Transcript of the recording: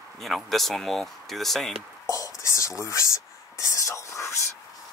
You know, this one will do the same. Oh, this is loose. This is so loose.